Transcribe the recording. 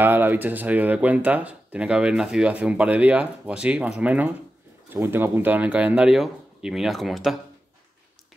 La bicha se ha salido de cuentas, tiene que haber nacido hace un par de días o así, más o menos, según tengo apuntado en el calendario, y mirad cómo está.